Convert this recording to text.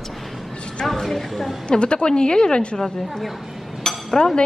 Вы такой не ели раньше разве? Нет. Правда?